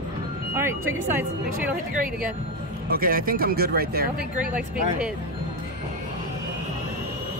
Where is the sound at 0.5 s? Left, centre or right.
Centre.